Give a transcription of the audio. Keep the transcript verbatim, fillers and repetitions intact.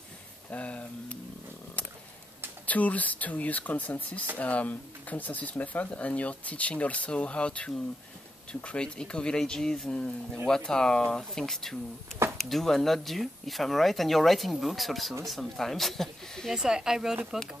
um, tools to use consensus, um, consensus method, and you're teaching also how to to create eco-villages and what are things to do and not do, if I'm right. And you're writing books also sometimes. Yes, I, I wrote a book.